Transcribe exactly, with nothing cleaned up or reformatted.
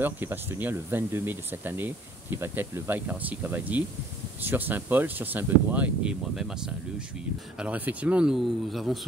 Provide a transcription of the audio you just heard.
Qui va se tenir le vingt-deux mai de cette année, qui va être le Vaikasi Kavadi, sur Saint-Paul, sur Saint-Benoît et moi-même à Saint-Leu. Je suis. Alors effectivement, nous avons